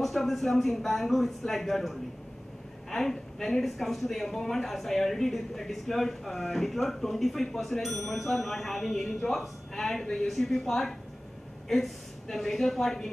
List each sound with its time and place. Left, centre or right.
0.0 s a woman's voice: centre